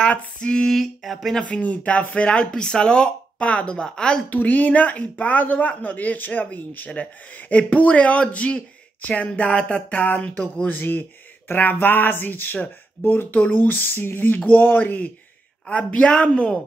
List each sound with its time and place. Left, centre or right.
0.0 s a man's voice: centre
0.7 s a sound: centre
1.5 s speech: left
4.3 s a man's voice: left